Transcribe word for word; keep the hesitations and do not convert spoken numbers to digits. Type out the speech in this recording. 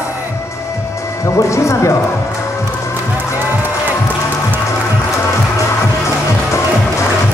残りじゅうさんびょう。